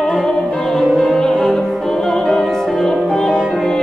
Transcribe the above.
(no speech)